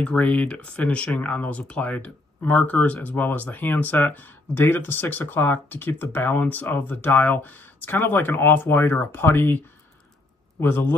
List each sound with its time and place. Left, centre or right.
0.0 s speech: centre
10.6 s speech: centre